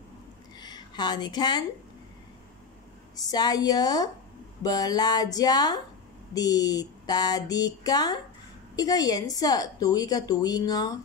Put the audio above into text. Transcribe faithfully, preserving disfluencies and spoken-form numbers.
好，你看，Saya belajar di tadika，一个颜色读一个读音哦。